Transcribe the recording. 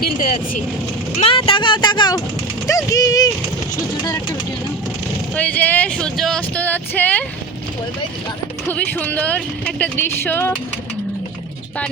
কিনতে যাচ্ছি। মা তাকাও তাকাও, টুকি। সূর্যটার একটা ভিডিও না। ওই যে সূর্য অস্ত যাচ্ছে, খুবই সুন্দর একটা দৃশ্য।